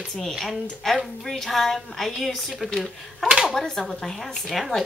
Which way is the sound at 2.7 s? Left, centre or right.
Centre.